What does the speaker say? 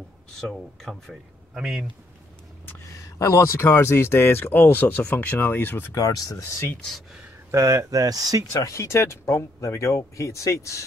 so comfy. I mean, like lots of cars these days, got all sorts of functionalities with regards to the seats. The seats are heated. Boom, there we go, heated seats.